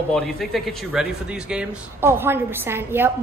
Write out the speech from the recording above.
Ball, do you think that gets you ready for these games? Oh, 100%. Yep.